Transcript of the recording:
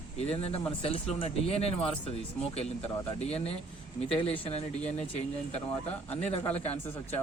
ఇదేంటంటే మన సెల్స్లో ఉన్న డిఎన్ఏని మారుస్తుంది. స్మోక్ వెళ్ళిన తర్వాత డిఎన్ఏ మిథైలేషన్ అని డిఎన్ఏ చేంజ్ అయిన తర్వాత అన్ని రకాల క్యాన్సర్స్ వచ్చే.